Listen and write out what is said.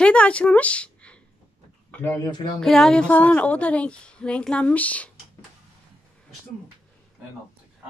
Şey de açılmış. Klavye falan da Klavye falan o da renklenmiş. Açtın mı? En alttaki.